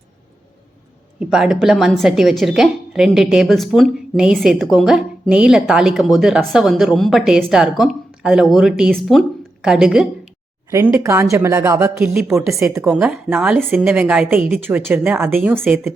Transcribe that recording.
இப்போ அடுப்பில் மண் சட்டி வச்சுருக்கேன். 2 டேபிள் ஸ்பூன் நெய் சேர்த்துக்கோங்க. நெய்யில் தாளிக்கும் போது ரசம் வந்து ரொம்ப டேஸ்ட்டாக இருக்கும். அதில் 1 டீஸ்பூன் கடுகு, 2 காஞ்ச மிளகாவை கிள்ளி போட்டு சேர்த்துக்கோங்க. 4 சின்ன வெங்காயத்தை இடித்து வச்சுருந்தேன், அதையும் சேர்த்துட்டு.